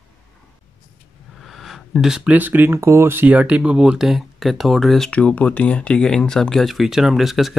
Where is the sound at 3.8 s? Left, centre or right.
Centre.